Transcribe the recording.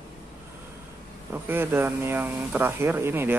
Oke, dan yang terakhir ini dia.